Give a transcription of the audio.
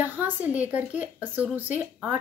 यहाँ से लेकर के शुरू से 8